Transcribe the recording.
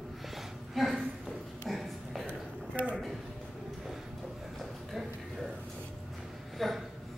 Yeah. That's my girl. Come on, girl. That's a good girl. Go.